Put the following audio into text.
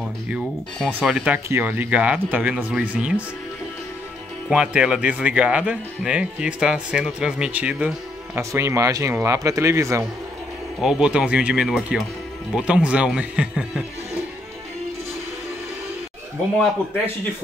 E o console tá aqui, ó, ligado, tá vendo as luzinhas? Com a tela desligada, né, que está sendo transmitida a sua imagem lá para a televisão. Ó o botãozinho de menu aqui, ó. Botãozão, né? Vamos lá pro teste de